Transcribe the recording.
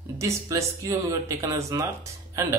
This plus QM you have taken as north and